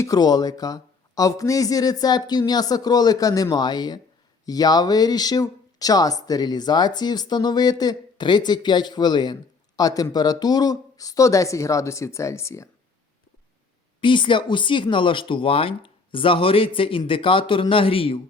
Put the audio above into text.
Кролика, а в книзі рецептів м'яса кролика немає. Я вирішив час стерилізації встановити 35 хвилин, а температуру 110 градусів Цельсія. Після усіх налаштувань загориться індикатор нагрів.